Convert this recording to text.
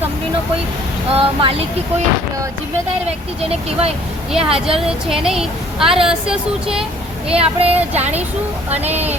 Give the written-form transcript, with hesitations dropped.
કંપનીનો કોઈ માલિક કે કોઈ જિમ્મેદાર વ્યક્તિ જેને કહેવાય એ હાજર છે નહીં. આ રહસ્ય શું છે એ આપણે જાણીશું અને.